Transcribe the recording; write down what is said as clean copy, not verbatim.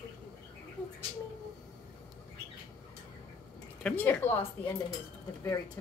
Chip Come here. lost the end of his, the very tip.